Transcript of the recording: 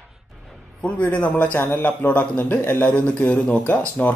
Full video നമ്മളെ ചാനലിൽ upload ആക്കുന്നുണ്ട്. എല്ലാവരും ഒന്ന് കയറി നോക്കുക.